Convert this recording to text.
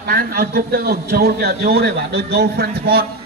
បានឲ្យគប់ទៅអូនចូលគេអត់យកទេបាទដូច Gold Friend Sport។